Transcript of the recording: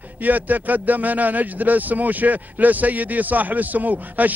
يتقدم هنا نجد للسمو لسيدي صاحب السمو.